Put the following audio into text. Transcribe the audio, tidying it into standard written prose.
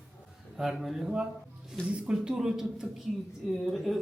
Гарно лягла. Зі скульптурою тут такі.